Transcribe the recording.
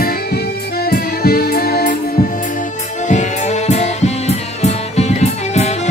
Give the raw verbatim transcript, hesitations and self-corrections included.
(no speech)